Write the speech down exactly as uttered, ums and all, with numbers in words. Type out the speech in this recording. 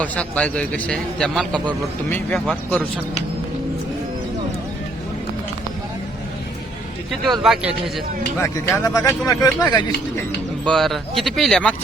पाहू शकताय गाय कशी आहे, त्या मालकाबरोबर तुम्ही व्यवहार करू शकता. किती दिवस बाकी आहेत ह्याचे? बाकी काय आता बघा, तुम्हाला कळत नाही का? दिसते की. बरं, किती पिल्या मागच्या?